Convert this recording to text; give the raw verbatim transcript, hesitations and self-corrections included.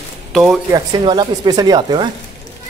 तो एक्सचेंज वाला आप स्पेशली आते हो हैं?